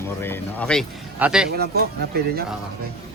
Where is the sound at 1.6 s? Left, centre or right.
Right.